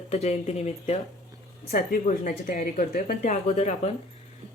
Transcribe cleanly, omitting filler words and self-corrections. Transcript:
दत्त जयंतीनिमित्त सात्विक भोजनाची तयारी करतोय, पण त्या अगोदर आपण